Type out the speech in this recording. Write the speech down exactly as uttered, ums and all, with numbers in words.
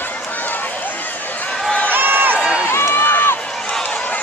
What are they doing?